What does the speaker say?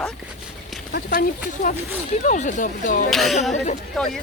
Patrz, pani przyszła w śpiworze do. To jest.